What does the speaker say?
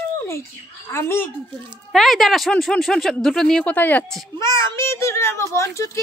আমি দুটো। এই দাঁড়া, শোন শোন শোন শোন, দুটো নিয়ে কোথায় যাচ্ছিস? মা আমি দুটো নেবো, বনচুটকি।